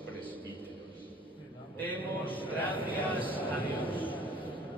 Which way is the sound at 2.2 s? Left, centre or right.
Left.